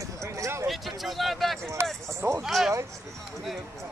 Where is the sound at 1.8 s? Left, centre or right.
Right.